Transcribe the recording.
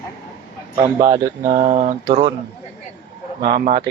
Pambalot ng turon. Mga matik.